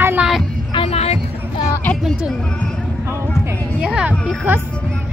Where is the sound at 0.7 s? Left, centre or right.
Left.